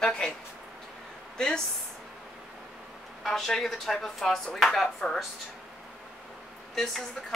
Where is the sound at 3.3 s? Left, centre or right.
Centre.